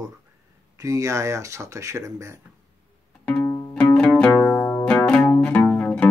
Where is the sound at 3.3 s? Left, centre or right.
Left.